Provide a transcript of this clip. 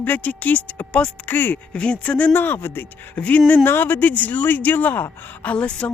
Якісь пастки. Він це ненавидить. Він ненавидить злі діла. Але сам.